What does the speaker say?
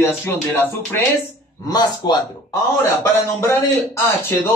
Oxidación del azufre es más 4. Ahora, para nombrar el H2